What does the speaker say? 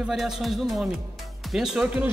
Variações do nome. Penso eu que no